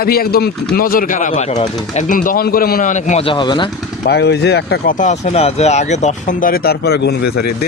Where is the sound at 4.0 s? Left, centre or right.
Left.